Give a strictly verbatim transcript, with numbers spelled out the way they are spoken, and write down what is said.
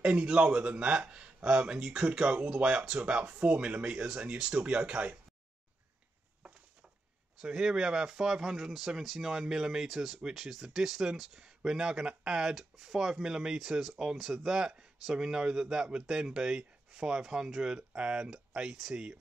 Any lower than that, um, and you could go all the way up to about four millimeters and you'd still be okay. So here we have our five hundred and seventy-nine millimeters, which is the distance. We're now gonna add five millimeters onto that, so we know that that would then be five hundred and eighty.